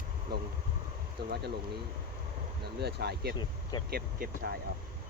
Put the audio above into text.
ลง จนว่าจะลงนี้ แล้วเลือดชายเก็บ เก็บ เก็บชายเอา